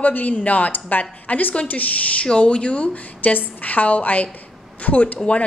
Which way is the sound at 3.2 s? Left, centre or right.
Left.